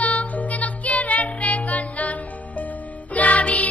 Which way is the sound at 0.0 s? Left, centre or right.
Left.